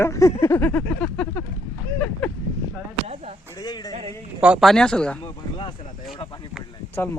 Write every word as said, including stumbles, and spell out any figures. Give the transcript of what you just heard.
पा- पाणी असेल का? मग भरला असेल आता, एवढा पाणी पडलाय. चल मग.